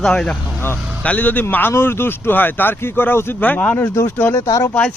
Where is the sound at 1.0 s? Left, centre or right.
Left.